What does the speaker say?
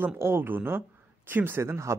Olduğunu kimsenin